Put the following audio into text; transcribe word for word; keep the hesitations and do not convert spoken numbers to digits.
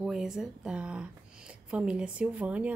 Boesa, da família Silvânia.